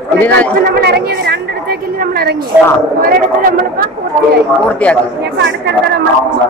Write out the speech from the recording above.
നമ്മൾ ഇറങ്ങിയത് രണ്ടിടത്തേക്കല്ലേ നമ്മൾ ഇറങ്ങി, ഒരിടത്ത് നമ്മളിപ്പോ പൂർത്തിയാക്കി. ഇനിയപ്പോ അടുത്തടുത്ത നമ്മൾ.